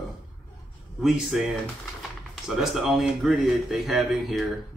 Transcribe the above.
We saying. So that's the only ingredient they have in here.